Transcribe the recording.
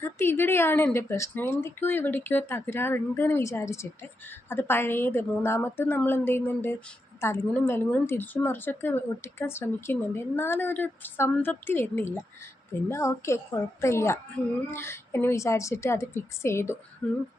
അപ്പം ഇവിടെയാണ് എന്റെ പ്രശ്നം. എന്തൊക്കെയോ എവിടേക്കോ തകരാറുണ്ടെന്ന് വിചാരിച്ചിട്ട് അത് പഴയത് മൂന്നാമത്തെ നമ്മളെന്ത് ചെയ്യുന്നുണ്ട്, തലങ്ങും വിലങ്ങും തിരിച്ചും മറിച്ചൊക്കെ ഒട്ടിക്കാൻ ശ്രമിക്കുന്നുണ്ട്. എന്നാലും ഒരു സംതൃപ്തി വരുന്നില്ല. പിന്നെ ഓക്കെ, കുഴപ്പമില്ല എന്ന് വിചാരിച്ചിട്ട് അത് ഫിക്സ് ചെയ്തു.